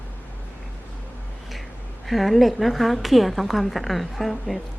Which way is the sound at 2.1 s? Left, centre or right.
Centre.